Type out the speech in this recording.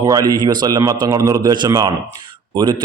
അലൈഹി വസല്ലമ തങ്ങളുടെ നിർദ്ദേശമാണ്. ഒരു